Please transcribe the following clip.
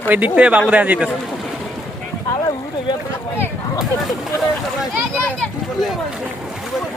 ওই দিক থেকে ভালো দেখা যাইতেছে।